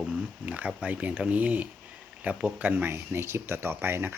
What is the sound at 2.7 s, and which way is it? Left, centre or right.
Speech, right.